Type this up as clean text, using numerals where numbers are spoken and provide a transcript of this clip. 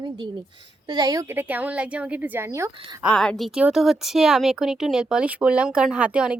দিইনি। তো যাই হোক, এটা কেমন লাগছে আমাকে একটু জানিও। আর দ্বিতীয়ত হচ্ছে আমি এখন একটু নেল পলিশ পরলাম, কারণ হাতে অনেক।